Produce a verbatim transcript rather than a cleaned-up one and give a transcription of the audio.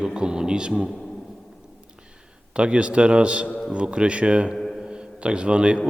Komunizmu. Tak jest teraz w okresie tak zwanej.